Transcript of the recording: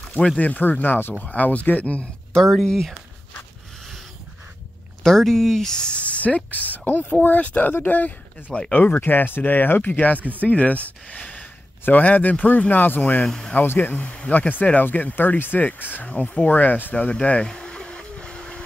With the improved nozzle, I was getting 36 on 4S the other day. It's like overcast today. I hope you guys can see this. So I had the improved nozzle in. I was getting, like I said, I was getting 36 on 4S the other day.